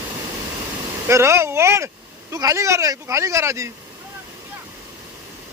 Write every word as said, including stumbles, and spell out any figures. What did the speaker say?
ए र वड, तू खाली कर रे, तू खाली कर आधी.